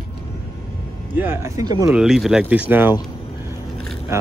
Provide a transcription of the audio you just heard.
Yeah, I think I'm gonna leave it like this now.